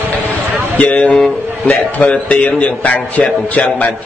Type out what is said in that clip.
យើងអ្នកធ្វើទានយើងតាំងចិត្តអញ្ចឹងបាន។